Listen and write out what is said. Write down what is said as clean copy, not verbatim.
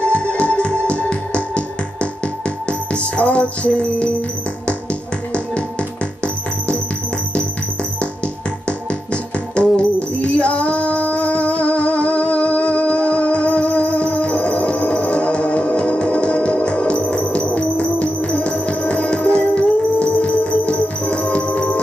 Searching. Oh, we are.